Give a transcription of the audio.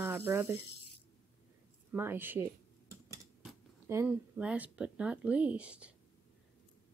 Nah, brother. My shit. And last but not least,